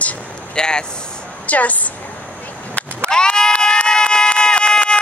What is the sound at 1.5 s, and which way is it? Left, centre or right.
Speech, left.